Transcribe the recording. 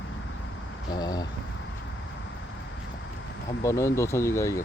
한 번은 노선이가.